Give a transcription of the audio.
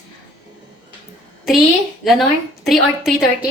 3, ganon. 3 or 3:30.